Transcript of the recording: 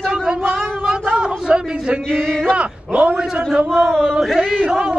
走近玩玩，他空想變呈現，我會盡頭我豈可？